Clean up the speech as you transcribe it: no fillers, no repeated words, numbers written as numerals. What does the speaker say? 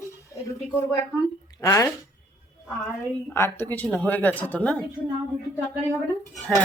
রুটি করবো এখন। আর আর তো কিছু না, হয়ে গেছে তো না? কিছু না, রুটি তরকারি হবে না? হ্যাঁ।